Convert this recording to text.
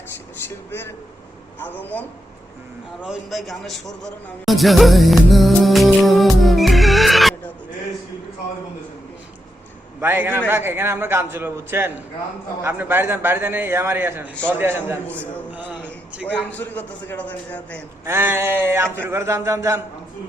শিল্পীর আগমন। আর রবিন ভাই গানের সুর ধরেন, আমি যায় না। ভাই, এখানে আমরা গান চলবে, বুঝছেন? আপনি বাইরে যান, বাইরে যান, ইয়া মারি আসেন, কল দিয়ে আসেন, যান। ওই আম চুরি করতেছে কেটা জানি, যা দেন। হ্যাঁ, আম চুরি করে যান, যান, যান।